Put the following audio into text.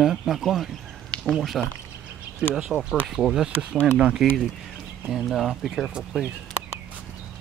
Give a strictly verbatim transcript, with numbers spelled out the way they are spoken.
No, not quite. One more side. See, that's all first floor. That's just slam dunk easy. And uh, be careful, please.